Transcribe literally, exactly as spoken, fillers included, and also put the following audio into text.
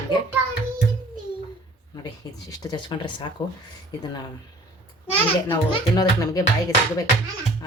ನೋಡಿ, ಇದು ಇಷ್ಟು ಜಜ್ಕೊಂಡ್ರೆ ಸಾಕು. ಇದನ್ನು ಹಂಗೆ ನಾವು ತಿನ್ನೋದಕ್ಕೆ ನಮಗೆ ಬಾಯಿಗೆ ಸಿಗಬೇಕು.